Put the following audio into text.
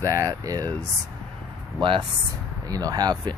That is less, you know, have